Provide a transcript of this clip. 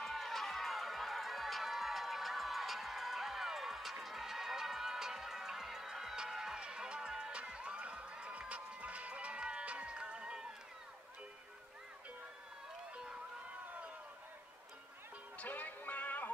Take my